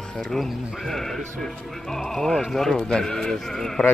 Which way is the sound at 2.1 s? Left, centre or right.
Centre.